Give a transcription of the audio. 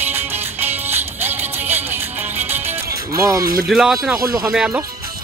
እሞ ምድላዋትና ኩሉ ከመይ ኣሎ?